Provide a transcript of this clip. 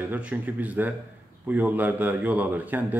Çünkü biz de bu yollarda yol alırken.